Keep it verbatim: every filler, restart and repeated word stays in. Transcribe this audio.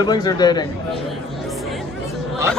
Siblings are dating.